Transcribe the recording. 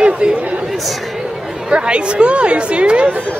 Crazy. For high school? Are you serious?